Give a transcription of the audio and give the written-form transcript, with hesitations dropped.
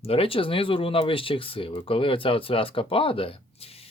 До речі, знизу руна вищих сил. І коли оця от зв'язка падає,